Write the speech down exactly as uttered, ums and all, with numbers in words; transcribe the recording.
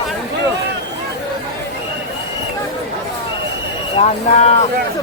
अण्णा.